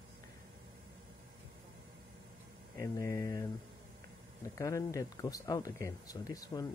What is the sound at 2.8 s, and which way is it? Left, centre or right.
Speech, centre.